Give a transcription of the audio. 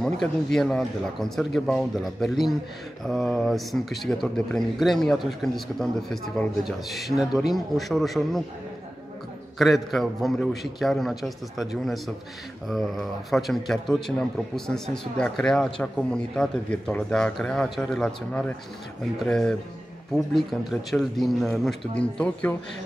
Filarmonica din Viena, de la Concertgebouw, de la Berlin, sunt câștigători de premii Grammy atunci când discutăm de festivalul de jazz. Și ne dorim ușor, ușor, nu cred că vom reuși chiar în această stagiune să facem chiar tot ce ne-am propus în sensul de a crea acea comunitate virtuală, de a crea acea relaționare între public, între cel din, nu știu, din Tokyo.